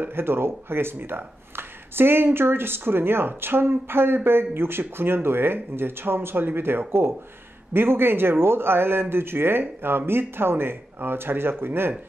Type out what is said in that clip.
하도록 하겠습니다. 세인트 조지 스쿨은요, 1869년도에 이제 처음 설립이 되었고, 미국의 이제 로드 아일랜드 주의 미드타운에 자리 잡고 있는